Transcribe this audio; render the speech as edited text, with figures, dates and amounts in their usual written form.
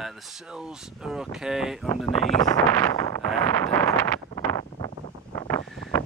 The sills are okay underneath, and